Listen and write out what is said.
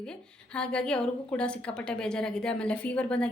ಹಾಗಾಗಿ ಅವ್ರಿಗೂ ಕೂಡ ಸಿಕ್ಕಾಪಟ್ಟೆ ಬೇಜಾರಾಗಿದೆ. ಆಮೇಲೆ ಫೀವರ್ ಬಂದಾಗ.